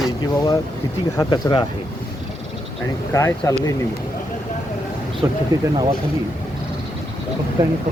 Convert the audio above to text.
की बाबा किती हा कचरा आहे आणि काय चाललंय नेमकं स्वच्छतेच्या नावाखाली फक्त आणि फक्त.